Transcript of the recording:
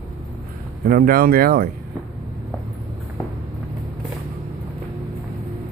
And I'm down the alley.